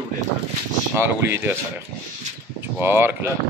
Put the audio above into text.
ها الوليدات الاخوان تبارك الله.